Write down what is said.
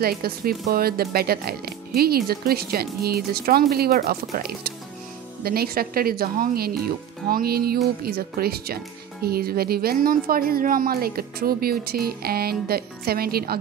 Like a Sweeper, The Battle Island. He is a Christian. He is a strong believer of Christ. The next actor is Hong In Yeop. Hong In Yeop is a Christian. He is very well known for his drama like A True Beauty and the 17.